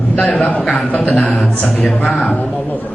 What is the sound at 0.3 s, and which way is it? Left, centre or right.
Speech, left.